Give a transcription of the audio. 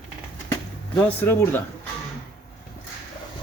Daha sıra burada.